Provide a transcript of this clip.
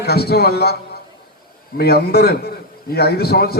కష్టం వల్ల మీ అందరూ ఈ 5 సంవత్సరాలు.